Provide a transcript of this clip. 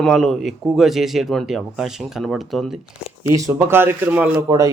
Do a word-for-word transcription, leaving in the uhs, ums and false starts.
కార్యక్రమాలు ఎక్కువగా చేసేటువంటి అవకాశం కనబడుతోంది. ఈ శుభ కార్యక్రమాల్లో కూడా.